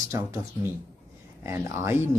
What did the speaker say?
Out of me, and I.